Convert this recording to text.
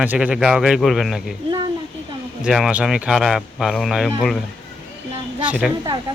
মানুষের কাছে গাওয়াগাই করবেন নাকি? না না, কি কাম? যে আমার স্বামী খারাপ, ভালো না, এরকম বলবেন? না, যার স্বামী তার কাছে।